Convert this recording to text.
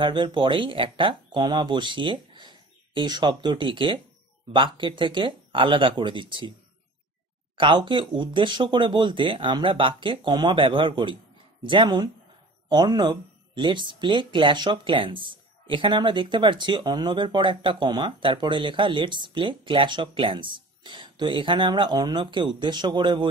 অ্যাডভার্বের পরেই একটা কমা বসিয়ে এই শব্দটিকে বাক্যের থেকে আলাদা করে দিচ্ছি। কাউকে উদ্দেশ্য করে বলতে আমরা বাক্যে কমা ব্যবহার করি। যেমন, Arnab, let's play Clash of Clans. এখানে আমরা দেখতে পাচ্ছি অর্ণবের পর একটা কমা, তারপরে লেখা let's play Clash of Clans. তো এখানে আমরা অর্ণবকে উদ্দেশ্য করে।